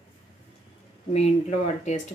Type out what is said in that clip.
మీ ఇంట్లో వాళ్ళ టేస్ట్.